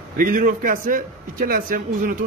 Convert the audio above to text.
Регулировка si ikkalasi ham o'zini.